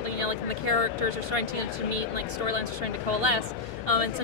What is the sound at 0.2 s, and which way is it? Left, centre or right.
Speech, right.